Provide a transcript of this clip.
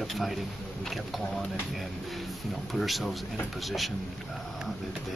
Fighting, we kept clawing, and put ourselves in a position that.